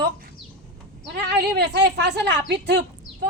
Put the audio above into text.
ว่าถ้าเอารีบไปใส่ฟ้าสลาปิดทึบ